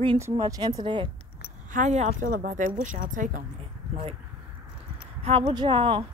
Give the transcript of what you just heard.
Reading too much into that? How y'all feel about that? What's y'all take on that? Like, how would y'all